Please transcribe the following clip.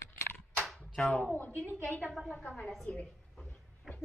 Chao. No, tienes que ahí tapar la cámara, así ve.